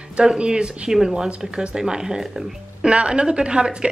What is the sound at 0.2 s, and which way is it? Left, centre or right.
A woman's voice, right.